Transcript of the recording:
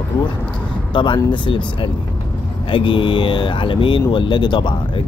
مطروح. طبعا الناس اللي بتسألني اجي علمين ولا اجي ضبعه؟